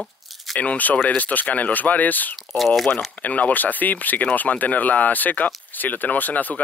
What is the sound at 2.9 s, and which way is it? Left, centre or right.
Speech, left.